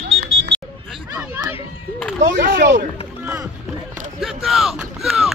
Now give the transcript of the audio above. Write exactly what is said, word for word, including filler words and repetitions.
Lower your shoulder. Get down! Yeah.